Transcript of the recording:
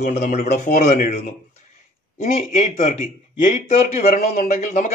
അതുകൊണ്ട് നമ്മളിവിടെ 4 തന്നെ എഴുതുന്നു. ഇനി 8:30. 8:30 വരണമെന്നുണ്ടെങ്കിൽ നമുക്ക്